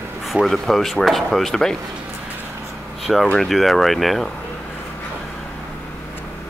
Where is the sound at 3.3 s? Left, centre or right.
Centre.